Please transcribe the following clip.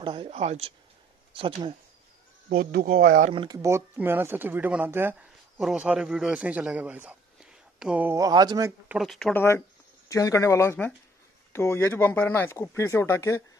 पड़ा है आज। सच में बहुत दुख हुआ यार, मैंने कि बहुत मेहनत से तो वीडियो बनाते हैं और वो सारे वीडियो ऐसे ही चले गए भाई साहब। तो आज मैं थोड़ा छोटा सा चेंज करने वाला हूँ इसमें। तो ये जो बम्पर है ना, इसको फिर से उठा के।